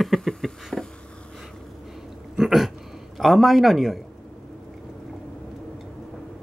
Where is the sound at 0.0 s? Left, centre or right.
Centre.